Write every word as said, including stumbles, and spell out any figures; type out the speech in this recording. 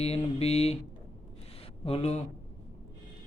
তিন বি হলো।